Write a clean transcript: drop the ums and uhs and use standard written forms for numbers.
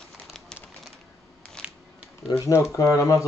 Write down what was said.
There's no card. I'm going to have to